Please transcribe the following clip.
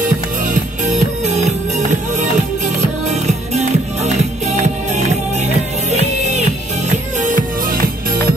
누가 먼저 떠나면 어때?